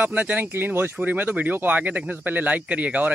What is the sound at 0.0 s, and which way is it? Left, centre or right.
Speech, right.